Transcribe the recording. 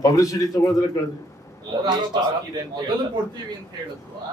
Publicity ತಗೊಳ್ಳೋದ್ರಲ್ಲ ಕಳೆದ್ರಿ. ಅವ್ರ ಆರೋಪ stock ಇದೆ ಅಂತ ಮೊದಲು ಕೊಡ್ತೀವಿ ಅಂತ ಹೇಳಿದ್ರು.